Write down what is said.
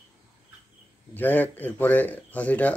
যাই হোক, এরপরে খাসিটা।